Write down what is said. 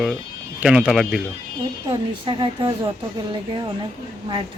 কেন তালাক দিল? ওই তো নেশা খাইতো, যতকের লেগে অনেক মারধর।